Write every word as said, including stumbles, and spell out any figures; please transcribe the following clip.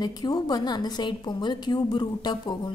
இந்த க்யூப் வந்து அந்த சைடு போகும்போது க்யூப் ரூட்டாக போகும்.